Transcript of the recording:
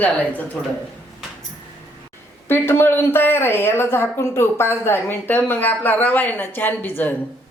घालायचं थोडं. पीठ मळून तयार आहे. याला झाकून ठेवू 5-10 मिनटं, मग आपला रवा आहे ना छान भिजन.